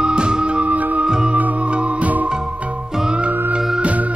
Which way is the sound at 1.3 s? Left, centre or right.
Right.